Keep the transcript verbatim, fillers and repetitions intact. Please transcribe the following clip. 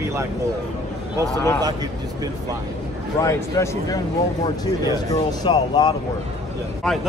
Be like oil. Supposed to look like you've just been flying. Right, especially during World War Two, those Yes. girls saw a lot of work. Yeah. All right.